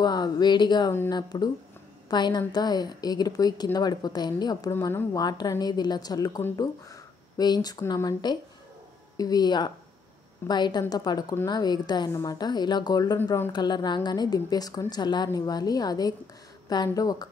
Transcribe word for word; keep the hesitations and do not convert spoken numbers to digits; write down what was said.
వేడిగా ఉన్నప్పుడు పైనంతా ఎగిరిపోయి కింద పడిపోతాయండి. అప్పుడు మనం వాటర్ అనేది ఇలా చల్లుకుంటూ వేయించుకున్నామంటే ఇవి బయటంతా పడకుండా వేగుతాయన్నమాట. ఇలా golden brown colour రాగానే దింపేసుకొని చల్లారనివ్వాలి. అదే ప్యాన్లో ఒక